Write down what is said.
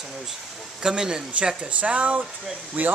Come in and check us out. We